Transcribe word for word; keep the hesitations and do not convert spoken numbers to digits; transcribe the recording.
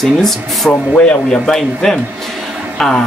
From where we are buying them. Uh,